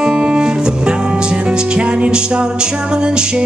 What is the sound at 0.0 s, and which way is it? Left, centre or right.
Music, centre.